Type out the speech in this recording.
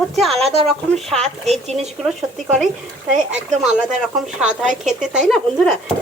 হচ্ছে আলাদা রকম স্বাদ এই জিনিসগুলো সত্যি করেই, তাই একদম আলাদা রকম স্বাদ হয় খেতে, তাই না বন্ধুরা?